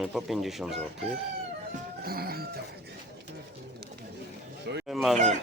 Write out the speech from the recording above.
Po 50 zł. Mamy.